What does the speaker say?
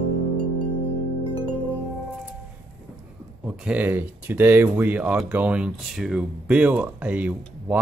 Okay, today we are going to build a